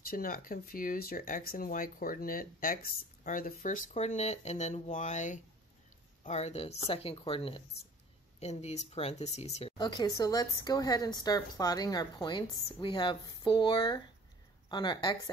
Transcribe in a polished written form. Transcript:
To not confuse your x and y coordinate. X are the first coordinate and then y are the second coordinates in these parentheses here. Okay, so let's go ahead and start plotting our points. We have 4 on our x.